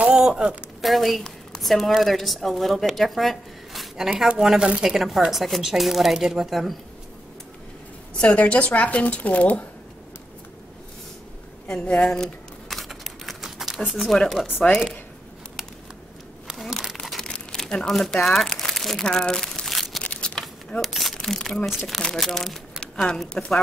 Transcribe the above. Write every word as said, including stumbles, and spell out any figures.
All uh, fairly similar, they're just a little bit different. And I have one of them taken apart so I can show you what I did with them. So they're just wrapped in tulle, and then this is what it looks like. Okay. And on the back they have, oops, one of my stick pins are going, um, the flower.